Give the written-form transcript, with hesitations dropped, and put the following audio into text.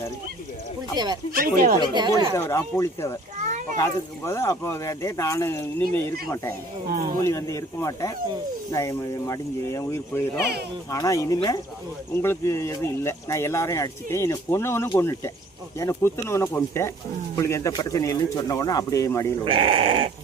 பூலித்தேவர். பூலித்தேவர். இப்போ காத்துக்கும் போது அப்போ வேண்டே நான் இனிமேல் இருக்க மாட்டேன், கூலி வந்து இருக்க மாட்டேன், நான் மடிஞ்சு என் உயிர் போயிடும். ஆனால் இனிமேல் உங்களுக்கு எதுவும் இல்லை, நான் எல்லாரையும் அடிச்சுட்டேன், என்னை கொன்னவனும் கொன்னுட்டேன், என்னை குத்துனவனும் கொண்டுட்டேன், உங்களுக்கு எந்த பிரச்சனையும் இல்லைன்னு சொன்ன உடனே அப்படியே மடியில் விழுந்துட்டேன்.